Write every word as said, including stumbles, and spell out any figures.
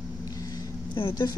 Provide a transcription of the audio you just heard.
Yeah, definitely.